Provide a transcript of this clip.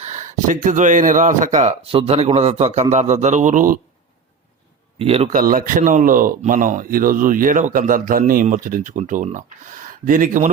శక్తిద్వయ నిరాసక శుద్ధని గుణతత్వ కందార్థ దరువురు ఎరుక లక్షణంలో మనం ఈరోజు 7వ కందార్థాన్ని ముచ్చరించుకుంటూ ఉన్నాం. దీనికి.